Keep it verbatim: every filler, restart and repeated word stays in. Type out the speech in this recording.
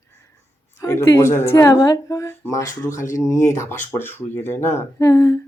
এগুলো বোঝা যায় না। দেখছে আবার। মা শুধু খালি নিয়েই ধাপাস করে শুইয়ে দেয় না। হ্যাঁ।